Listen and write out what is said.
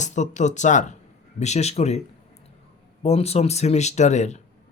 সমাজতত্ত্ব 4, বিশেষ করে পঞ্চম সেমিস্টারের।